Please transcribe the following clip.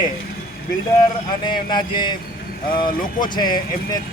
Builder અને એમના જે લોકો છે એમને.